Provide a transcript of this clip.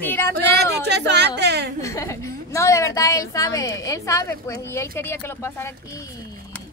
Hubiera dicho eso antes. No, de verdad, él sabe, pues, y él quería que lo pasara aquí.